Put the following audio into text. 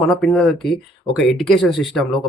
మన పిల్లలకి ఒక ఎడ్యుకేషన్ సిస్టంలో ఒక